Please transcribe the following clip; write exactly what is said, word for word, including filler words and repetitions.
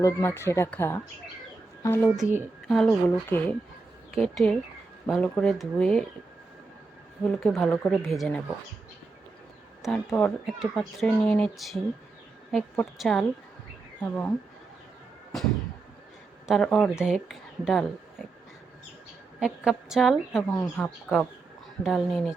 হলুদ মাখিয়ে রাখা আলু দিয়ে আলুগুলোকে কেটে ভালো করে ধুয়ে এগুলোকে ভালো করে ভেজে নেব। তারপর একটি পাত্রে নিয়ে নিচ্ছি এক পট চাল এবং তার অর্ধেক ডাল, এক কাপ চাল এবং হাফ কাপ ডাল নিয়ে নিচ্ছি।